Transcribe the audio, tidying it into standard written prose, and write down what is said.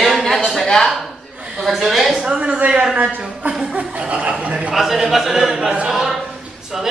Mirando hacia acá. Dos acciones. ¿A dónde nos va a llevar Nacho? Pásale, pásale, pastor.